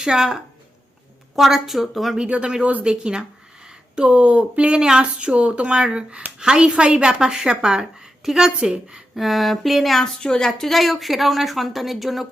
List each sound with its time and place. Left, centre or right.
0.0 s a woman's voice: centre
2.3 s a woman's voice: centre
9.1 s a woman's voice: centre
10.2 s a woman's voice: centre